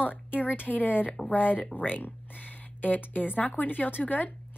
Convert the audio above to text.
Irritated red ring. It is not going to feel too good.